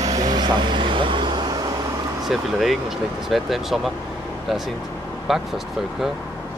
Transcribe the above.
Sammeln wir. Sehr viel Regen und schlechtes Wetter im Sommer. Da sind Buckfastvölker.